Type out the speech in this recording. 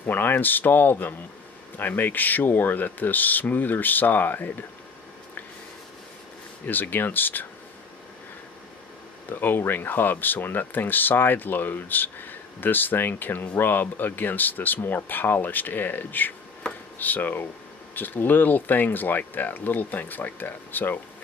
When I install them, I make sure that this smoother side is against the O-ring hub, so when that thing sideloads, this thing can rub against this more polished edge. So just little things like that, little things like that. So